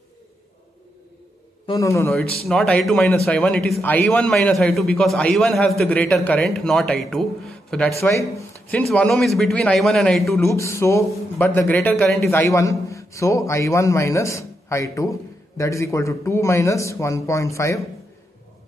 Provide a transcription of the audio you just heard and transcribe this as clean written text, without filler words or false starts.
No, it's not I2 minus I1, it is I1 minus I2, because I1 has the greater current, not I2. So that's why, since 1 ohm is between I1 and I2 loops, so but the greater current is I1, so I1 minus I2, that is equal to 2 minus 1.5.